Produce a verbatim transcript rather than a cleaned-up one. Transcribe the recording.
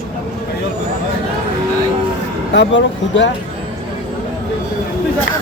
তারপরও ক্ষুদা।